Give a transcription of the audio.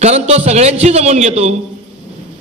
कारण तो सगळ्यांशी जमवून घेतो.